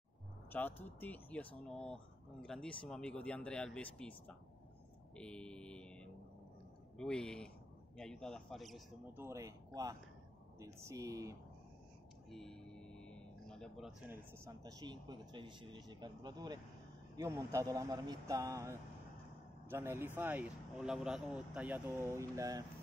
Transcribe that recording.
Ciao a tutti, io sono un grandissimo amico di Andrea il Vespista e lui mi ha aiutato a fare questo motore qua del C, una elaborazione del 65 con 13 litri di carburatore. Io ho montato la marmitta Giannelli Fire, ho tagliato il